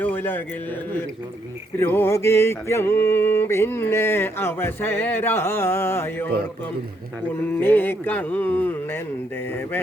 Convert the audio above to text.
ഉലകിൽ രോഗിക്കും പിന്നെ അവശരായോർക്കും ഉണ്ണി കണ്ണന്റെ.